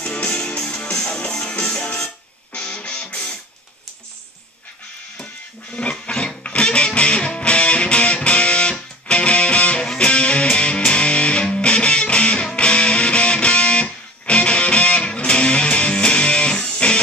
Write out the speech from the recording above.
(no speech)